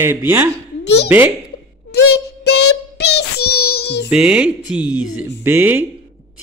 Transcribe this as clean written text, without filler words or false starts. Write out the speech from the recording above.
Bien. B. Des bêtises. Bêtises. Bêtises.